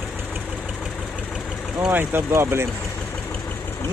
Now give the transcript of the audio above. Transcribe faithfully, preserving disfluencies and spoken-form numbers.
Ой, та да, блін.